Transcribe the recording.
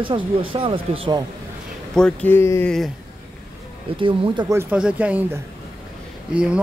Essas duas salas, pessoal, porque eu tenho muita coisa pra fazer aqui ainda. E o